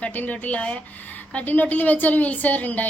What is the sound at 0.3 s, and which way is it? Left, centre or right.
A woman's voice, left.